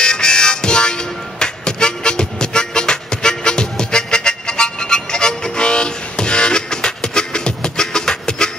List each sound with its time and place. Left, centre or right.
0.0 s music: centre